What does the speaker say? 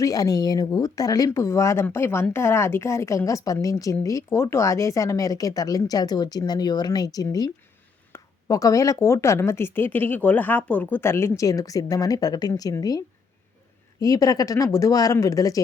అనే ఏనుగు తరలింపు వివాదంపై వంతారా అధికారికంగా స్పందించింది. కోర్టు ఆదేశాల మేరకే తరలించాల్సి వచ్చిందని వివరణ ఇచ్చింది. ఒకవేళ కోర్టు అనుమతిస్తే తిరిగి కొల్హాపూర్కు తరలించేందుకు సిద్ధమని ప్రకటించింది. ఈ ప్రకటన బుధవారం విడుదల.